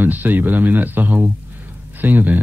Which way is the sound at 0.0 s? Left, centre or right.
Right.